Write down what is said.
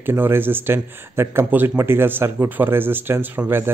resistant, that composite materials are good for resistance from weather.